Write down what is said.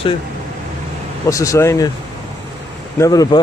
Here. What's the saying? You never a